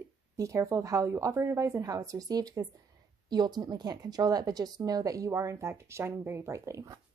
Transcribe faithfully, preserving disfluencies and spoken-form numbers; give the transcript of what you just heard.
Be careful of how you offer advice and how it's received, 'cause you ultimately can't control that, but just know that you are in fact shining very brightly.